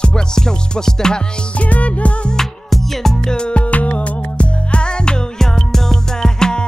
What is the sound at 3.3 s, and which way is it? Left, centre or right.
Music, left.